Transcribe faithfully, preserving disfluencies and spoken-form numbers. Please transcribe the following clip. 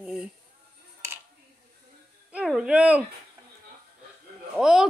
There we go. All.